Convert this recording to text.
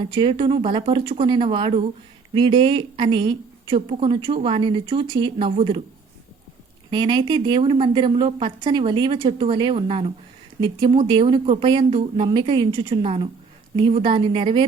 చేటును బలపరుచుకొనిన వాడు వీడే అని చెప్పుకొనుచు వానిని చూచి నవ్వుదురు. నేనైతే దేవుని మందిరంలో పచ్చని ఒలీవ చెట్టు వలె ఉన్నాను. నిత్యము దేవుని కృపయందు నమ్మిక ఎంచుచున్నాను. నీవు దాన్ని.